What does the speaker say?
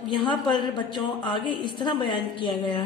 यहाँ पर बच्चों आगे इस तरह बयान किया गया।